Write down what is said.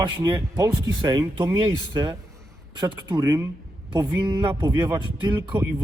Właśnie polski Sejm to miejsce, przed którym powinna powiewać tylko i